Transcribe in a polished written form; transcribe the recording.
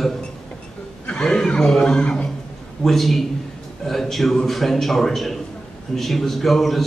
A very warm, witty Jew of French origin, and she was Golda's